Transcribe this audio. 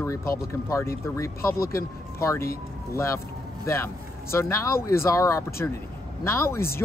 Republican Party. The Republican Party left them. So now is our opportunity. Now is